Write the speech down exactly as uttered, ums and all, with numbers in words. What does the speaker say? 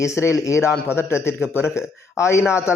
Israel Iran பதற்றத்திற்கு பிறகு ஐநா.